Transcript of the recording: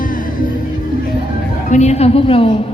วันนี้นะคะพวกเรา